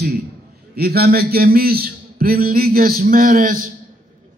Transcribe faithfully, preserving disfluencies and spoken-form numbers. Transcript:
Είχαμε και εμείς πριν λίγες μέρες.